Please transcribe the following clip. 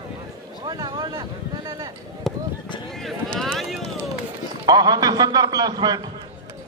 बहुत ही सुंदर प्लेसमेंट।